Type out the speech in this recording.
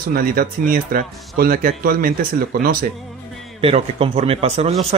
Personalidad siniestra con la que actualmente se lo conoce, pero que conforme pasaron los